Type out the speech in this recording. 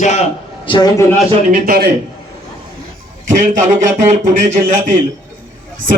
शहीद दिनाच्या निमित्ताने खेड तालुक्यातील, पुणे जिल्ह्यातील.